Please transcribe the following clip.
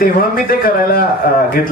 तेव्हा मी ते करायला घेतलं.